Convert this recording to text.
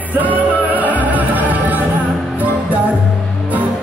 That.